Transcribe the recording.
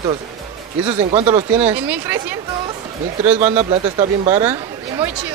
¿Y esos en cuánto los tienes? En 1300. 1300, banda, planeta está bien vara. Y muy chido.